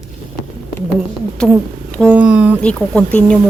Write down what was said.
Kung i-continue mo.